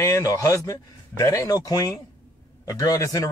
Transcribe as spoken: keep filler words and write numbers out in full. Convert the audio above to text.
Or husband, that ain't no queen. A girl that's in a